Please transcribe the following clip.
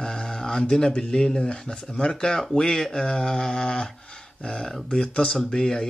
عندنا بالليل إحنا في أمريكا، و بيتصل بيا.